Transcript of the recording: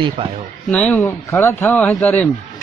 नहीं पाए हो? नहीं, वो खड़ा था वहीं दरे में।